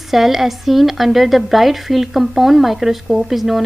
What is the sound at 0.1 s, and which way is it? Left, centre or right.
Speech, centre.